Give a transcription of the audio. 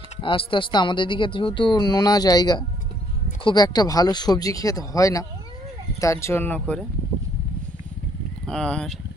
আস্তে আস্তে আমাদের দিকে যেহেতু নোনা জায়গা, খুব একটা ভালো সবজি ক্ষেত হয় না, তার জন্য করে। আর।